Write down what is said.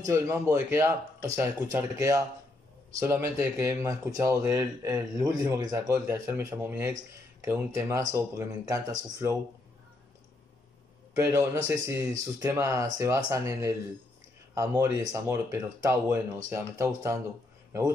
Mucho el mambo de Khea, o sea, escuchar Khea, solamente que hemos escuchado de él el último que sacó, el de ayer me llamó mi ex, que es un temazo porque me encanta su flow. Pero no sé si sus temas se basan en el amor y desamor, pero está bueno, o sea, me está gustando. Me gusta.